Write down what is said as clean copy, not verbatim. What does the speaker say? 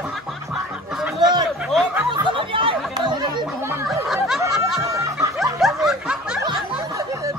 Sulod! Oh, sulod yan!